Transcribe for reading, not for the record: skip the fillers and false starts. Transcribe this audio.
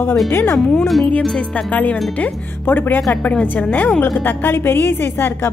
போக விட்டு நான் 3 மீடியம் சைஸ் தக்காளி வந்துட்டு பொடி பொடியாக கட் பண்ணி வச்சுருந்தேன். உங்களுக்கு தக்காளி பெரிய சைஸாக இருக்குது.